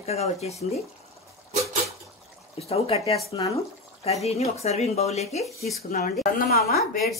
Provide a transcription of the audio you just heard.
చక్కగా వచ్చేసింది. స్టవ్ కట్టేస్తున్నాను. కర్రీని ఒక సర్వింగ్ బౌల్లోకి తీసుకుందామండి. చందమామ బేడ్.